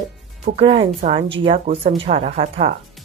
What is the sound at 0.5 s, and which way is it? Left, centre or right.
A woman's voice, right.